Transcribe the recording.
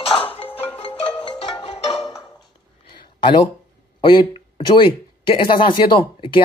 ¿Aló? Oye, Chuy, ¿qué estás haciendo? ¿Qué